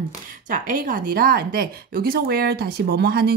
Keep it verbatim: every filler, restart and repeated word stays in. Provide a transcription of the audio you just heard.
자, A가 아니라 근데 여기서 where 다시 뭐뭐 하는.